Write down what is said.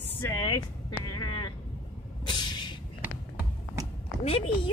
Sex. Maybe.